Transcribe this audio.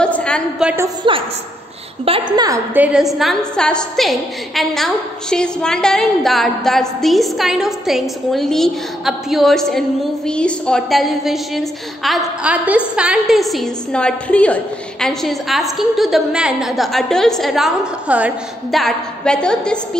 And butterflies. But now there is none such thing, and now she is wondering that these kind of things only appears in movies or televisions. Are these fantasies not real? And she is asking to the men, the adults around her, that whether this